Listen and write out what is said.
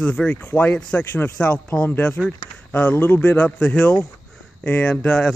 This is a very quiet section of South Palm Desert, a little bit up the hill. And as